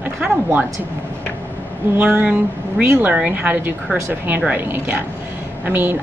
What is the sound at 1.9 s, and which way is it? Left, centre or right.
A woman's voice, right.